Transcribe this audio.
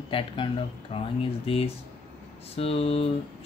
That kind of drawing is this. So.